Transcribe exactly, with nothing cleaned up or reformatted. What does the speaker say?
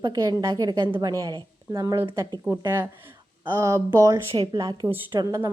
ഒക്കെ ഉണ്ടാക്കിയെടുക്കാൻ എന്ത് പണിയാലേ. നമ്മളൊരു തട്ടിക്കൂട്ട് ബോൾ ഷേപ്പിലാക്കി വെച്ചിട്ടുണ്ട്.